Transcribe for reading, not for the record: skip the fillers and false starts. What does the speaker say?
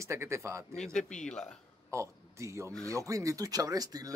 Che te fatti? Mi depila. Oh, Dio mio, quindi tu ci avresti il